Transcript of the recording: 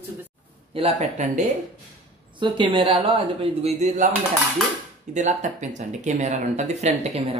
ఇలా పెట్టండి. సో కెమెరాలో అది ఇది ఇలా ఉంది కదా, ఇది ఇలా తప్పించండి. కెమెరాలో ఉంటుంది, ఫ్రంట్ కెమెరా.